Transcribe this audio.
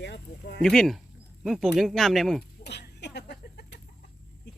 อยู่พิน มึงปลูกหยังงามแน่มึง